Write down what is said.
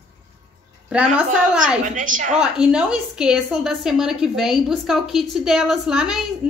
Pra nossa live. Ó, e não esqueçam da semana que vem buscar o kit delas lá.